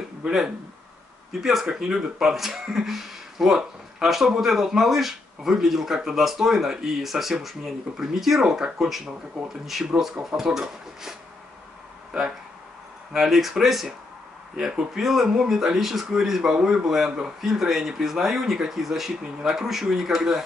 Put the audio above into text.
Блядь, пипец как не любят падать. Вот. А чтобы вот этот малыш выглядел как-то достойно и совсем уж меня не компрометировал, как конченого какого-то нищебродского фотографа. Так, на Алиэкспрессе я купил ему металлическую резьбовую бленду. Фильтры я не признаю, никакие защитные не накручиваю никогда.